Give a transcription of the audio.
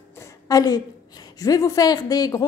Allez, je vais vous faire des gros.